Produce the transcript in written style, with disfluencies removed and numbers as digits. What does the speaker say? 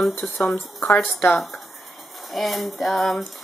To some cardstock, and